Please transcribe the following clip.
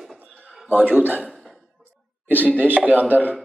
मौजूद है। इसी देश के अंदर।